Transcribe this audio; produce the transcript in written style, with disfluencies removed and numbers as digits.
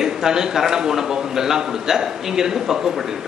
தனு கரண போன போகங்கள்லாம் கொடுத்தார். இங்கிருந்து பக்குவப்பட்டுக்கிட்டு.